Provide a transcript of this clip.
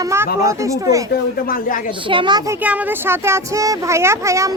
শ্যামা cloth স্টোরে। শ্যামা থেকে আমাদের সাথে আছে ভাইয়া। ভাইয়া।